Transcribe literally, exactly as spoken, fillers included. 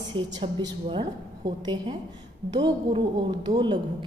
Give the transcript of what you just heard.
से छब्बीस वर्ण होते हैं। दो गुरु और दो लघु।